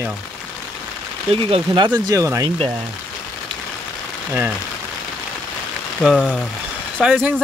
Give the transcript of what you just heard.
여기가 그렇게 낮은 지역은 아닌데, 예. 쌀 생산.